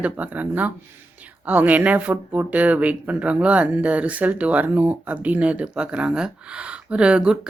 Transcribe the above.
எதிர்பார்க்குறாங்கன்னா, அவங்க என்ன எஃபோர்ட் போட்டு வெயிட் பண்ணுறாங்களோ அந்த ரிசல்ட் வரணும் அப்படின்னு எதிர்பார்க்குறாங்க. ஒரு குட்.